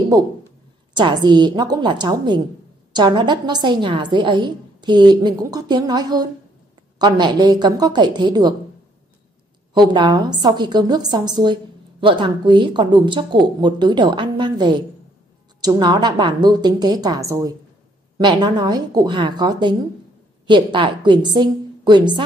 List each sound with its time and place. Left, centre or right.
0.9 s a woman's voice: centre
9.8 s a woman's voice: centre